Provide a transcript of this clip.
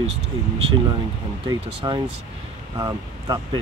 Used in machine learning and data science. That bit.